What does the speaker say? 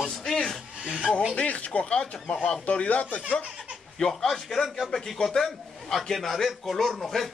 Q'ij, in k'o jun q'ij xkojq'ax chaq majo autoridad ta chroq, yojq'ax keran k'an pe kikoten, a quien are color nojel.